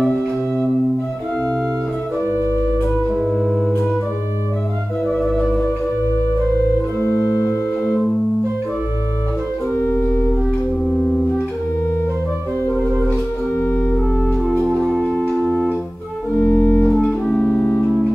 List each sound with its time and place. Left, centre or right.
7.0 s organ: left
9.8 s organ: left
10.9 s music: left
14.6 s music: centre
15.0 s music: centre
16.3 s organ: left